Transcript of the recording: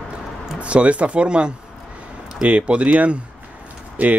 So, de esta forma podrían